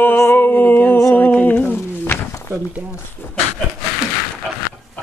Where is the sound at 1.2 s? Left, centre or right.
Left.